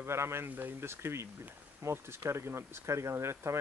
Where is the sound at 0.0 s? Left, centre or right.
Right.